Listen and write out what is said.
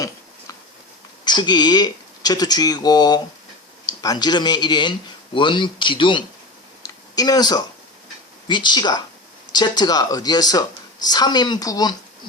축이 Z축이고 반지름이 1인 원기둥이면서 위치가 Z가 어디에서 3인 부분.